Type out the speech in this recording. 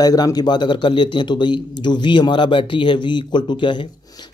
Diagram की बात अगर कर लेते हैं तो भाई जो V हमारा बैटरी है, V equal to क्या है?